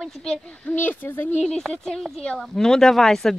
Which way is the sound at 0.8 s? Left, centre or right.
Left.